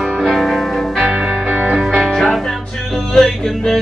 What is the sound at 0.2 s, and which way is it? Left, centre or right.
Music, centre.